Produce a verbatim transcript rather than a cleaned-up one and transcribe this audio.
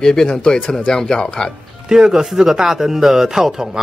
边变成对称的，这样比较好看。第二个是这个大灯的套筒嘛。